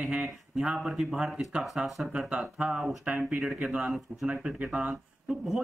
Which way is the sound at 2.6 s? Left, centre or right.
Centre.